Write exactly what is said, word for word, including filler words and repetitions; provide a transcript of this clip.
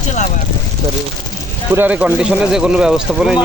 কুরিয়ারের কন্ডিশনে যে কোনো ব্যবস্থাপনায়।